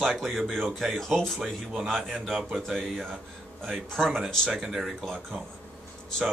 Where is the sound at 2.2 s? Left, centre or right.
Centre.